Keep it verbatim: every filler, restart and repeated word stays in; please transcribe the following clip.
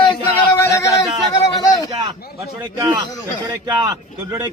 এক হাজার, টাকা, পাঁচশো টাকা, ছশো টাকা, চোদ্দ।